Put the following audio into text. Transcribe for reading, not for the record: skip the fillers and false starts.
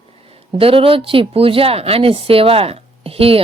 दररोजची पूजा आणि सेवा ही.